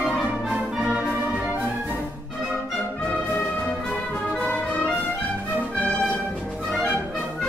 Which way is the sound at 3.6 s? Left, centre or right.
Centre.